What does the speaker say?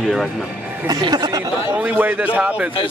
Here right now. See, the only way this happens is